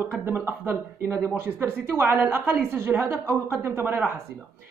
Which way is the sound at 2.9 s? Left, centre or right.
Centre.